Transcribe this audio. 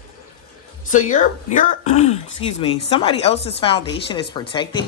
So your excuse me, somebody else's foundation is protected.